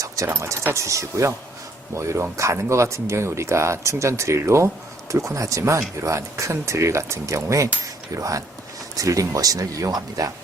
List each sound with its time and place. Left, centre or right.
0.3 s speech: right